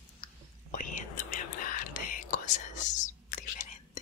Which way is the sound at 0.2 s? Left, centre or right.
Left.